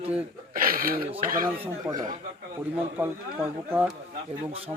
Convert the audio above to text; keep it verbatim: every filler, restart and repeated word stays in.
যে সাধারণ সম্পাদক পরিমল কল- কর্মকার এবং।